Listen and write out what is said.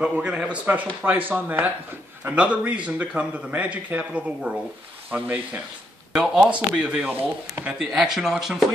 But we're going to have a special price on that. Another reason to come to the magic capital of the world on May 10th. They'll also be available at the Action Auction Flea.